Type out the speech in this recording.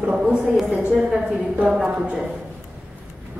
Propusă este cel hărțuitor la buget.